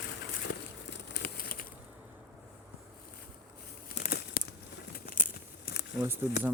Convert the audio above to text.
Ось тут за